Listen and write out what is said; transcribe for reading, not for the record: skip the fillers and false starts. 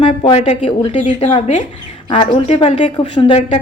পর এটাকে উল্টে দিতে হবে, আর উল্টে পাল্টে খুব সুন্দর একটা